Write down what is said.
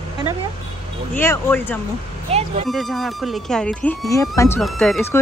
है ना भैया? ये है ओल्ड जम्मू मंदिर जहाँ मैं आपको लेके आ रही थी, ये है पंचवक्तर। इसको